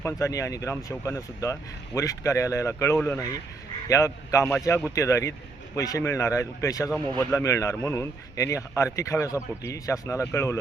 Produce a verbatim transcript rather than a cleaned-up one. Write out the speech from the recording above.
सरपंचांनी आणि ग्रामसेवकानं सुद्धा वरिष्ठ कार्यालयाला कळवलं नाही. या कामाच्या गुत्तेदारीत पैसे मिळणार आहेत, पैशाचा मोबदला मिळणार म्हणून यांनी आर्थिक हव्यासापोटी शासनाला कळवलं.